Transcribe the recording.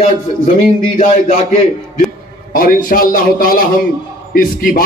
जमीन दी जाए जाके, और इंशाअल्लाह ताला हम इसकी बात।